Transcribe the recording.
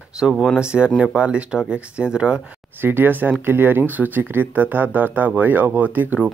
So bonus share Nepal stock exchange र CDS and clearing सूचीकृत तथा दर्ता भई अभौतिक रूप।